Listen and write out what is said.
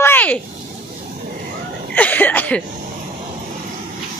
Way.